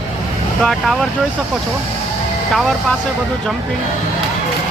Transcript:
તો આ ટાવર જોઈ શકો છો, ટાવર પાસે બધું જમ્પિંગ.